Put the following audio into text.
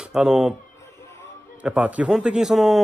やっぱ基本的にその、